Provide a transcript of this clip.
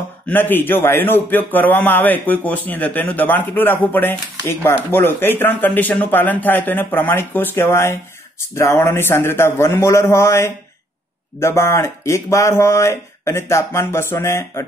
નથી. જો વાયુનો ઉપયોગ કરવામાં આવે કોઈ કોષની અંદર તો એનું દબાણ કેટલું રાખવું પડે? 1 બાર. બોલો, કઈ ત્રણ કન્ડિશનનું પાલન થાય તો એને પ્રમાણિત કોષ કહેવાય? દ્રાવણોની સાંદ્રતા 1 મોલર હોય, દબાણ 1 બાર હોય અને તાપમાન 200.